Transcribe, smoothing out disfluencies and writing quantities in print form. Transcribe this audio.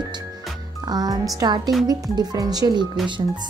I am starting with differential equations.